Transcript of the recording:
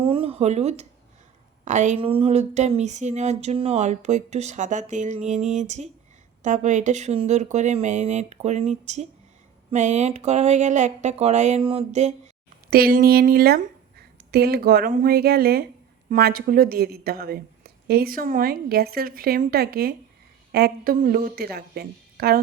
নুন, হলুদ, আর এই নুন হলুদটা মিশিয়ে নেওয়ার জন্য অল্প একটু সাদা তেল নিয়ে নিয়েছি। তারপর এটা সুন্দর করে ম্যারিনেট করে নিচ্ছি। ম্যারিনেট করা হয়ে গেলে একটা কড়াইয়ের মধ্যে তেল নিয়ে নিলাম। তেল গরম হয়ে গেলে মাছগুলো দিয়ে দিতে হবে। এই সময় গ্যাসের ফ্লেমটাকে একদম লোতে রাখবেন, কারণ।